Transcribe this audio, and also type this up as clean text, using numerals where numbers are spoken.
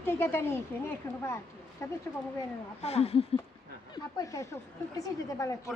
Tutti i catanisi nesciunu pazzi, sapissi comu venunu a palati. Ah, poi c'è tutti chiddi di Palazzina.